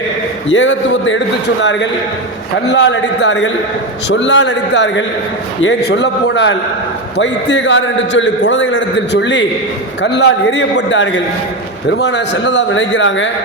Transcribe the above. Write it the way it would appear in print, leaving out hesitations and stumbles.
ஏகத்துவத்தை எடுத்துச் சொன்னார்கள். கல்லால் அடித்தார்கள், சொல்லால் அடித்தார்கள். ஏன் சொல்ல போனால் பைத்தியக்காரன் என்று சொல்லி குழந்தைகளிடத்தில் சொல்லி கல்லால் எரியப்பட்டார்கள். பெருமானார் ஸல்லல்லாஹு நினைக்கிறாங்க.